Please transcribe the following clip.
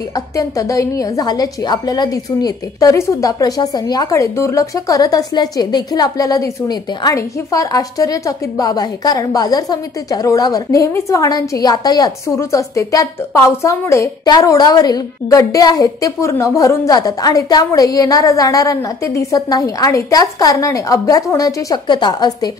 अत्यंत दयनीय झाल्याचे आपल्याला दिसून येते. तरी सुद्धा प्रशासन याकडे दुर्लक्ष करत असल्याचे देखील आपल्याला दिसून येते आणि ही फार आश्चर्यचकित बाब आहे, कारण बाजार समितीच्या रोडावर नेहमीच वाहनांची यातायात सुरूच असते. त्यात पावसामुळे त्या रोडावरील गड्डे आहेत ते पूर्ण भरून जातात आणि त्यामुळे येणाऱ्या जाणाऱ्यांना ते दिसत नाही आणि त्याच कारणाने अपघात होण्याची शक्यता असते.